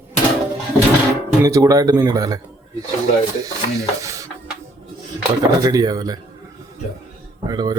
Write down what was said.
ഇനി ചൂടായിട്ട് മീനിടാം അല്ലേ? ഈ ചൂടായിട്ട് മീനിടാം. ഇപ്പൊ കറി റെഡിയാവും അല്ലേ? അവിടെ.